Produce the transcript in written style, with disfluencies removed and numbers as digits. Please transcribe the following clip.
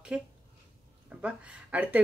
Okay, അപ്പോൾ അടുത്ത.